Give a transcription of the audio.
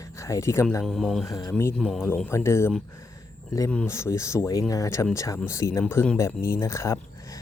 ใครที่กำลังมองหามีดหมอหลวงพ่อเดิม เล่มสวยๆ งาฉ่ำๆสีน้ำผึ้งแบบนี้นะครับ